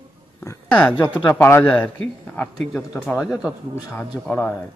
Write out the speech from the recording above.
হ্যাঁ, যতটা পারা যায় আর কি, আর্থিক যতটা পারা যায় ততটুকু সাহায্য করা হয়।